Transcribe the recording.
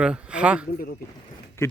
हा. गुंठे रोप.